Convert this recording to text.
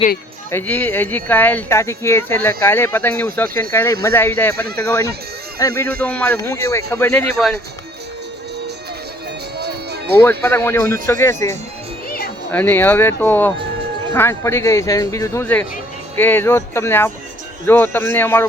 હજી હજી કાલ ટાટી ખીએ છે, એટલે કાલે પતંગની એવું શોખ છે અને કાલે મજા આવી જાય પતંગ ચગાવવાની. અને બીજું તો હું મારે શું કહેવાય ખબર નથી, પણ બહુ જ પતંગોને એવું ચગે છે. અને હવે તો સાંજ પડી ગઈ છે. અને બીજું શું છે કે જો તમને અમારું.